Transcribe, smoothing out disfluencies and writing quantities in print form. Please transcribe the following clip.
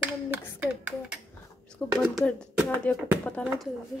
ना मिक्स करते हैं, इसको बंद कर देते हैं, आदिया को पता ना चले।